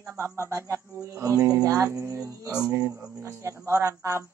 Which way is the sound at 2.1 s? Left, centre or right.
Right.